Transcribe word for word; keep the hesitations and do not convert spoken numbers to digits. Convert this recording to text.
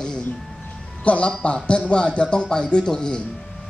เอง ก็รับปากท่านว่าจะต้องไปด้วยตัวเอง